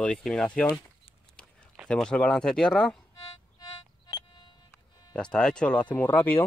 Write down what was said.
Discriminación. Hacemos el balance de tierra. Ya está hecho, lo hace muy rápido.